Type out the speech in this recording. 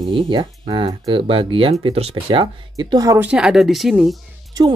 ya. Nah, ke bagian fitur spesial itu harusnya ada di sini.